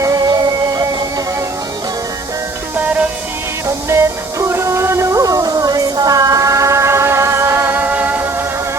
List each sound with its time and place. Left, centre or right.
0.0 s music: right
2.7 s music: right
3.8 s music: right
7.8 s music: right